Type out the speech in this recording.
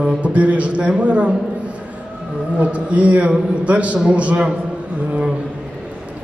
Побережье Таймыра. Вот. И дальше мы уже